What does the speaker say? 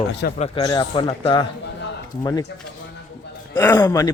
अशा प्रकारे आपण आता मणी मणी.